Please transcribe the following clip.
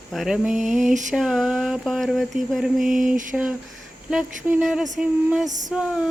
Paramesha Parvati Paramesha Lakshmi Narasimhaswamy.